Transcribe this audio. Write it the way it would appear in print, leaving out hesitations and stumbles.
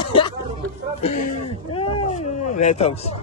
Не, тамс.